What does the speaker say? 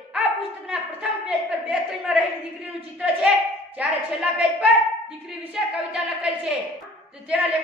આ પુસ્તકના પ્રથમ પેજ પર બેથરીમાં રહેલી દીકરીનું ચિત્ર છે, જ્યારે છેલ્લા પેજ પર દીકરી વિશે કવિતા લખેલ છે. તેના.